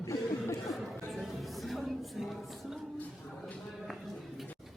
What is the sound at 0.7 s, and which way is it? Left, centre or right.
Chatter, centre.